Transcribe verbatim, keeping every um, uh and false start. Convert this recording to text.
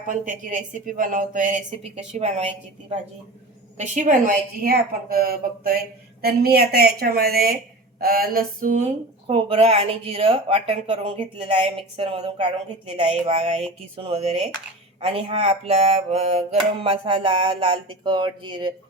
आपण त्याची रेसिपी बनवतोय. रेसिपी कशी बनवायची, ती भाजी कशी बनवायची हे आपण बघतोय. तर मी आता याच्यामध्ये लसूण, खोबरं आणि जिरं वाटण करून घेतलेलं आहे, मिक्सरमधून काढून घेतलेलं आहे बागा हे किसून वगैरे. आणि हा आपला गरम मसाला, लाल तिखट, जिरं.